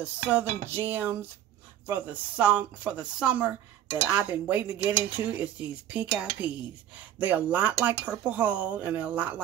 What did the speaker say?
The Southern gems for the summer that I've been waiting to get into is these pink eyed peas. They're a lot like purple hull and they're a lot